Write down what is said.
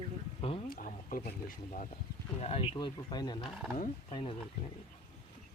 ఆ మొక్కలు పనిచేసింది బాగా. ఇటువైపు పైన పైన దొరికినాయి.